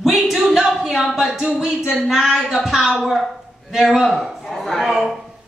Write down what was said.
We do know him, but do we deny the power thereof? All right.